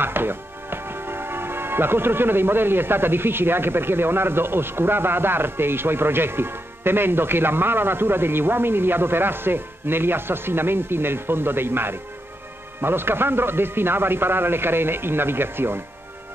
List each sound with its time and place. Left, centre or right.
0.0 s speech: right